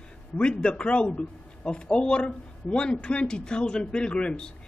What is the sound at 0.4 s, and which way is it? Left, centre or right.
A man's voice, centre.